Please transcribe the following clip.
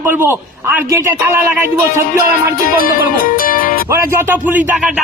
বলবো, আর গেটে তালা লাগাই দিব, সবজিওয়ালা মার্কেট বন্ধ করবো। ওরা যত পুলিশ ডাকা।